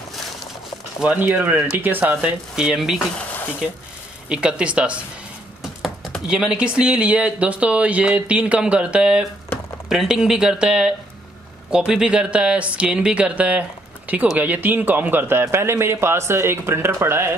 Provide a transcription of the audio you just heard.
1 year warranty के साथ है AMB की, ठीक है, 3110। ये मैंने किस लिए लिया है दोस्तों, ये 3 काम करता है, प्रिंटिंग भी करता है, कॉपी भी करता है, स्कैन भी करता है, ठीक हो गया। ये 3 काम करता है। पहले मेरे पास एक प्रिंटर पड़ा है।